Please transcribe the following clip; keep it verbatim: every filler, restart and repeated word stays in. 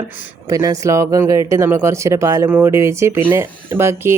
പിന്നെ ശ്ലോകം കേട്ട് നമ്മൾ കുറച്ച് നേരം പാല് മൂടി വെച്ച് പിന്നെ ബാക്കി.